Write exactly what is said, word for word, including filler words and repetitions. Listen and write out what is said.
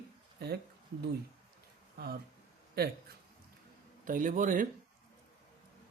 এক, দুই আর এক। তাইলে পরে।